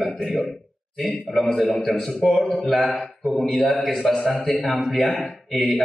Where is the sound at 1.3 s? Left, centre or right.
Left.